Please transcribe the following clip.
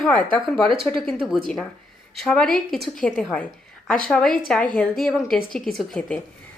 হয় তখন বড় ছোট কিন্তু বুঝি না, সবারই কিছু খেতে হয় আর সবাই চায় হেলদি এবং টেস্টি কিছু খেতে।